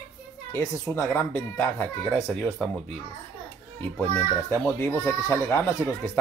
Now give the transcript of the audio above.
Esa es una gran ventaja, que gracias a Dios estamos vivos. Y pues mientras estemos vivos hay que echarle ganas, y los que están